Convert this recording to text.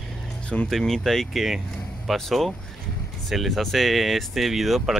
Es un temita ahí que pasó. Se les hace este video para